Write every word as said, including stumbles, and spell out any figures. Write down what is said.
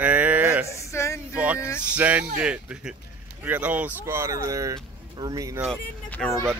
Yeah. Send Fucking send it. We got the whole squad over there. We're meeting up and we're about to.